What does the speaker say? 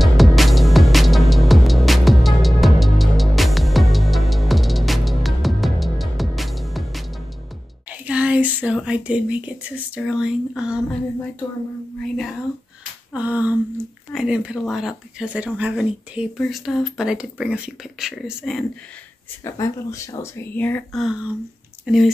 Hey guys, so I did make it to Sterling. I'm in my dorm room right now. I didn't put a lot up because I don't have any tape or stuff, but I did bring a few pictures and set up my little shelves right here. Anyways.